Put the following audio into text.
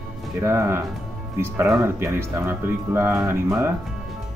Que era Dispararon al pianista, una película animada.